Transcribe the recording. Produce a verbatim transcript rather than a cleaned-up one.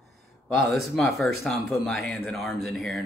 Wow, this is my first time putting my hands and arms in here.